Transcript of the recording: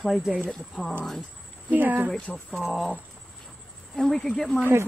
Play date at the pond. We have to wait till fall. And we could get money.